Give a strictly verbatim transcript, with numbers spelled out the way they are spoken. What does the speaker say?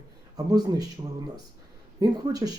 або знищувало нас. Він хоче,